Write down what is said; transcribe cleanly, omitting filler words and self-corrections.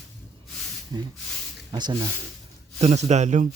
Eh, asa na? Ito na sa dalom.